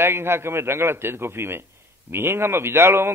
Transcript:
ވަޑައިގެންހާ ކަމެއް ރަނގަޅަށް ތެދުކޮށްފީމޭ. މިހެން ހަމަ ވިދާޅުވަމުން.